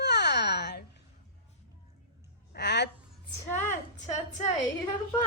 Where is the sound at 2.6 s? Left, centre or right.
Left.